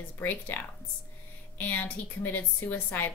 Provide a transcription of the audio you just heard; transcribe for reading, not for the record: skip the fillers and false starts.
His breakdowns, and he committed suicide.